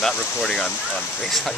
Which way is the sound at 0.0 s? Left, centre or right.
Centre.